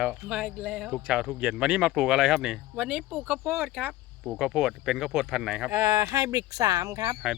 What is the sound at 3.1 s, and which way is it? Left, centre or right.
Speech, centre.